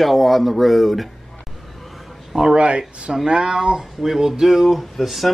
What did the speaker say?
On the road. All right, so now we will do the